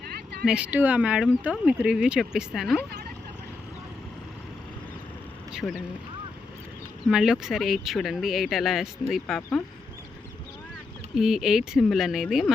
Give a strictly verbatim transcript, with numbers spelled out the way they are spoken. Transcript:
Next ఆ మేడంతో మీకు రివ్యూ చెప్పిస్తాను. చూడండి, మళ్ళీ ఒకసారి ఎయిట్ చూడండి, ఎయిట్ ఎలా వేస్తుంది ఈ పాప. ఈ ఎయిట్ సింబల్ అనేది.